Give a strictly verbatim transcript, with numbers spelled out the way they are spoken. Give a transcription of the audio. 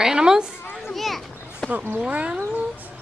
Animals? Yeah. Want more animals?